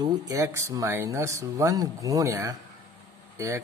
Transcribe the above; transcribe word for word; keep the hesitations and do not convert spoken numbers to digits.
Two x minus one ગુણ્યા. X.